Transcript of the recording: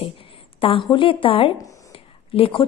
তাহলে তার লেখ।